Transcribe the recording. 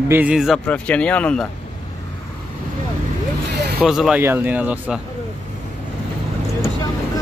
Benzin zapravkani yanında. Qo'zilar geldi yine do'stlar.